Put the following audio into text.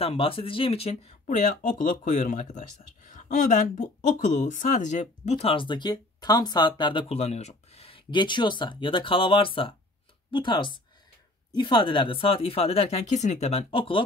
Bahsedeceğim için buraya o'clock koyuyorum arkadaşlar. Ama ben bu o'clock'u sadece bu tarzdaki tam saatlerde kullanıyorum. Geçiyorsa ya da kala varsa bu tarz ifadelerde saat ifade ederken kesinlikle ben o'clock.